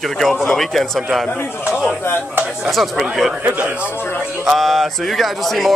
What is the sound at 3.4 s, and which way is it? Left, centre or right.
Speech, right.